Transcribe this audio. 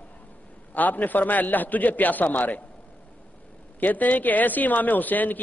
आपने फरमाया अल्लाह तुझे प्यासा मारे। कहते हैं कि ऐसी इमाम हुसैन की।